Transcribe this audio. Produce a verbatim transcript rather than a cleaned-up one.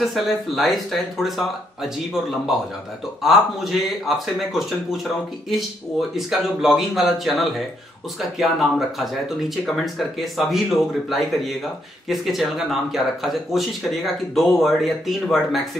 Self lifestyle थोड़ा सा अजीब और लंबा हो जाता है। तो आप मुझे, आपसे मैं क्वेश्चन पूछ रहा हूं कि इस वो, इसका जो ब्लॉगिंग वाला चैनल है उसका क्या नाम रखा जाए, तो नीचे कमेंट्स करके सभी लोग रिप्लाई करिएगा कि इसके चैनल का नाम क्या रखा जाए। कोशिश करिएगा कि दो वर्ड या तीन वर्ड मैक्सिमम।